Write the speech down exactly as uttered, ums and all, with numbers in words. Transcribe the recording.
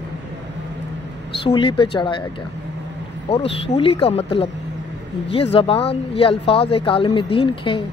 सूली पे चढ़ाया गया। और उस सूली का मतलब, ये ज़बान, ये अल्फाज एक आलिम दीन के हैं।